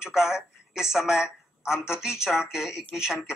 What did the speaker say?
चुका है। इस समय हम द्वितीय चरण के इग्निशन के।